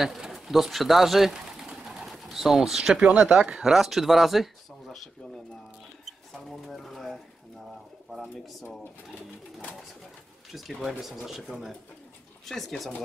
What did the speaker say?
Do sprzedaży. Są szczepione, tak? Raz czy dwa razy? Są zaszczepione na salmonellę, na paramyxo i na ospę. Wszystkie gołębie są zaszczepione. Wszystkie są.